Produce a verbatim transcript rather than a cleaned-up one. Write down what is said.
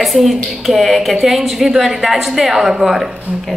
Assim, quer, quer ter a individualidade dela agora, não quer.